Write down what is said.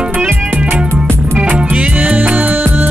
You.